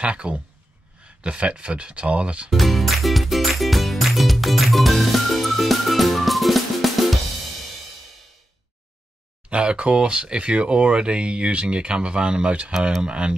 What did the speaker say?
Tackle the Thetford toilet. Now, of course, if you're already using your camper van and motorhome and